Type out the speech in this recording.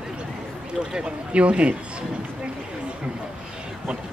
Your heads.